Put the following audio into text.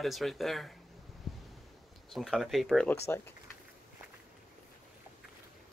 That is right there. Some kind of paper, it looks like.